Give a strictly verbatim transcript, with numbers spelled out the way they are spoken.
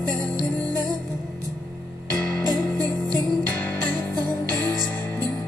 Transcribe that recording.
Fell in love. Everything I've always been.